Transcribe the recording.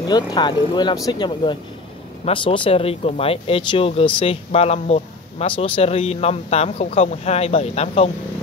Nhớt thả để nuôi lam xích nha mọi người. Mã số series của máy Echo GC 351, mã số series 58002780.